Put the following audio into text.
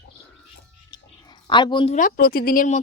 আর বন্ধুরা, প্রতিদিনের মতো।